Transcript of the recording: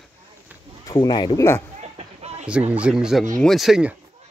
Khu này đúng là rừng rừng rừng nguyên sinh à.